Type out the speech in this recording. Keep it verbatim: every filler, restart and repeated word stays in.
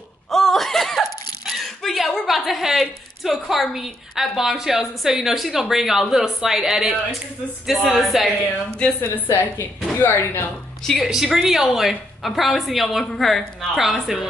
Oh. But yeah, we're about to head to a car meet at Bombshells. So, you know, she's gonna bring y'all a little slight edit. No, it's just a just in a second. Fam. Just in a second. You already know. She she bringing y'all one. I'm promising y'all one from her. No, promising one.